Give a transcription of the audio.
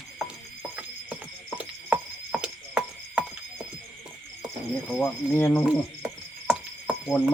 อันนี้เขาว่าเมนู ป่น